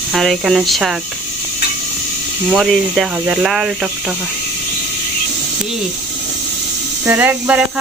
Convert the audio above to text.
আর এখানে শাক, মরিচ দেখা যায় লাল টকটকা। কি তোর একবারে।